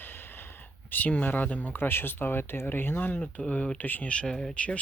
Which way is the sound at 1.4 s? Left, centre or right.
Left.